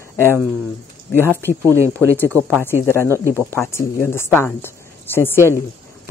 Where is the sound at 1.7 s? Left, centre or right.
Centre.